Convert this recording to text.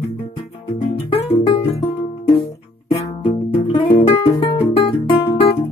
(no speech)